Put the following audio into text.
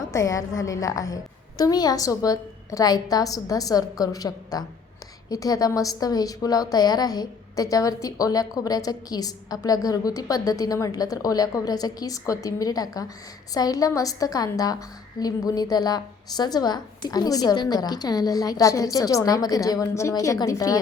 तयार झालेला आहे. तुम्ही यासोबत रायतासुद्धा सर्व करू शकता. इथे आता मस्त व्हेज पुलाव तयार आहे. त्याच्यावरती ओल्या खोबऱ्याचा किस, आपल्या घरगुती पद्धतीनं म्हटलं तर ओल्या खोबऱ्याचा किस, कोथिंबीर टाका, साईडला मस्त कांदा, लिंबूनी त्याला सजवा आणि सर्व करा. नक्की चॅनलला लाईक, रात्रीच्या जेवणामध्ये जेवण बनवायचा कंटाळा.